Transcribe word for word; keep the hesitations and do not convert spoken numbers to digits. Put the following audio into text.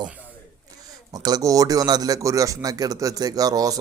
മക്കളൊക്കെ ഓടി വന്ന് അതിലൊക്കെ ഒരു കഷ്ണമൊക്കെ എടുത്ത് വെച്ചേക്കുക. റോസ്.